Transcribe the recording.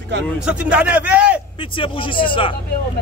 M santi m ta nève! Pitye pou jistis la.